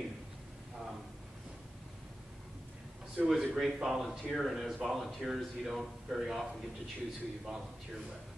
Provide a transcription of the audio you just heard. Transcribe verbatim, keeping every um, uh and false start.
Um, Sue is a great volunteer, and as volunteers, you don't very often get to choose who you volunteer with.